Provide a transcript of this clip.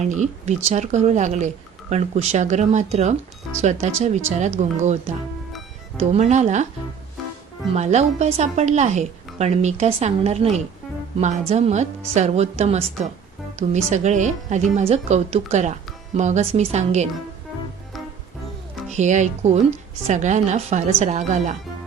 आणि विचार करू लागले. पण कुशाग्र मात्र स्वतःच्या विचारात गुंग होता. तो म्हणाला, मला उपाय सापडला आहे, पण मी काय सांगणार नाही. माझं मत सर्वोत्तम असतं. तुम्ही सगळे आधी माझं कौतुक करा, मगच मी सांगेन. हे ऐकून सगळ्यांना फारच राग आला.